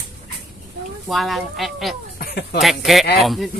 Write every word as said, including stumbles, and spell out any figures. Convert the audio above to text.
Walang ee. Keke, Om.